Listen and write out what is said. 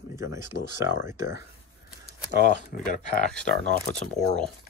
You got a nice little sow right there. Oh, we got a pack starting off with some oral.